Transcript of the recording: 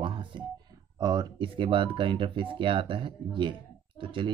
वहाँ से। और इसके बाद का इंटरफेस क्या आता है ये, तो चलिए।